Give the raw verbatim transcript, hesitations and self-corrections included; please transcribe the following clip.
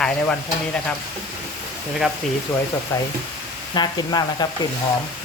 ายในวันพรุ่งนี้นะครับ นี่นะครับสีสวยสดใส น่ากินมากนะครับกลิ่นหอม